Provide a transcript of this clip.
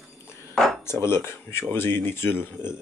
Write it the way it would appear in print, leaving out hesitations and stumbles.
Let's have a look. Obviously you need to do